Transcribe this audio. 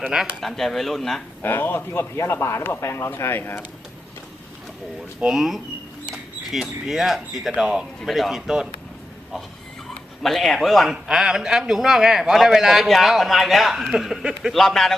นะ ตามใจวัยรุ่นนะอ๋อที่ว่าเพี้ยระบาดหรือเปล่าแปลงเราเนี่ย ใช่ครับ โอ้โห ผมฉีดเพี้ยฉีดแต่ดอก ไม่ได้ฉีดต้น อ๋อมันเลยแอบไว้ก่อน มันอยู่ข้างนอกไงพอได้เวลา ยามันมาอีกแล้วรอบหน้า.